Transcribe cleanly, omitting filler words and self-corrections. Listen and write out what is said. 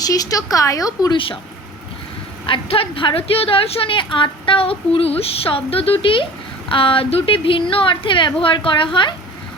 বিশিষ্ট কায় পুরুষ। অর্থাৎ ভারতীয় দর্শনে আত্মা ও পুরুষ শব্দ দুটি দুটি ভিন্ন অর্থে ব্যবহার করা হয়।